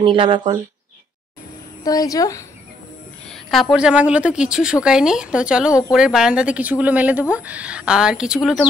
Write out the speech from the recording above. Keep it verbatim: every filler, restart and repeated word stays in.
নিলাম এখন। তো এই যে কাপড় জামাগুলো তো কিছু শুকায়নি, তো চলো ওপরের বারান্দাতে কিছুগুলো মেলে দেবো, আর কিছুগুলো তো।